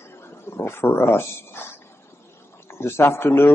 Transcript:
for us. This afternoon,